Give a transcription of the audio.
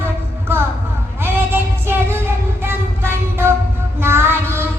Corona വിതച്ച ദുരന്തം കണ്ടു. നാടിൻ.